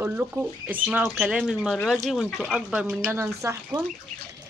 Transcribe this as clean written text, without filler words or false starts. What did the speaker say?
أقول لكم اسمعوا كلامي المرة دي، وانتوا أكبر من ان أنا أنصحكم.